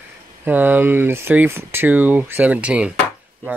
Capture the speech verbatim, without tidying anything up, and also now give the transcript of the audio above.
Um, three two seventeen.